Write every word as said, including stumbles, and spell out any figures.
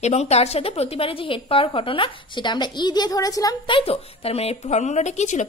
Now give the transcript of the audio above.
এবং তার সাথে প্রতিবারে যে হেড পাওয়ার ঘটনা সেটা আমরা ই দিয়ে ধরেছিলাম, তাই তো? তার মানে ফর্মুলাটা কি ছিল?